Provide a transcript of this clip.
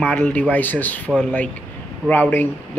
Model devices for like routing.